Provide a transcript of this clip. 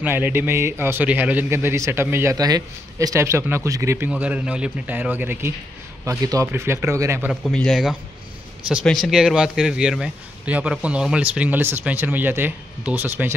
अपना एलईडी में ही, sorry halogen के अंदर ही सेटअप मिल जाता है। इस टाइप से अपना कुछ ग्रिपिंग वगैरह रहने वाली अपने टायर वगैरह की। बाकी तो आप रिफ्लेक्टर वगैरह यहाँ पर आपको मिल जाएगा। सस्पेंशन की अगर बात करें रियर में तो यहाँ पर आपको नॉर्मल स्प्रिंग वाले सस्पेंशन मिल जाते हैं, दो सस्पेंशन।